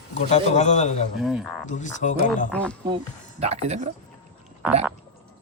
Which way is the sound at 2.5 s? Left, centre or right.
Centre.